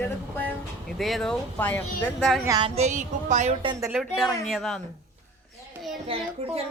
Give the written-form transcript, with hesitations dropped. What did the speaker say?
ഇതേതോ കുപ്പായം. ഇതെന്താ, ഞാൻ ദേ ഈ കുപ്പായം ഇട്ട് എന്തെല്ലാം ഇട്ടിട്ട് ഇറങ്ങിയതാണ്.